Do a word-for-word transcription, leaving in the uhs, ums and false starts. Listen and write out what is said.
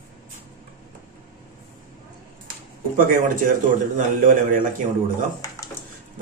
ഉപ്പൊക്കെ അങ്ങോട്ട് ചേർത്ത് കൊടുത്തിട്ട് നല്ലപോലെ അങ്ങോട്ട് ഇളക്കി അങ്ങോട്ട് കൊടുക്കാം.